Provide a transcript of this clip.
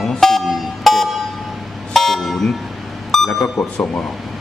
2470 แล้วก็กดส่งออก